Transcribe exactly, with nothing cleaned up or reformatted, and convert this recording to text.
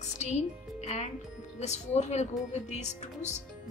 sixteen, and this four will go with these twos.